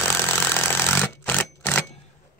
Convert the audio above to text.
(no speech)